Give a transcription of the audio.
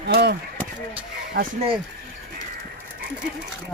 Oh. Ashley.